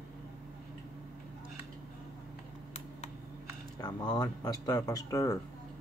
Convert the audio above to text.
Come on, faster, faster.